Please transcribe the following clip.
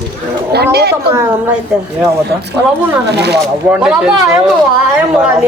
వాళ్ళ అవ్వతో అయితే ఏమవుతా? వాళ్ళ అవ్వ ఉన్నారు కదా. నీకు వాళ్ళ అవ్వ అంటే వాళ్ళ అవ్వ తెలుసు. ఆయమ్మ. వాళ్ళ.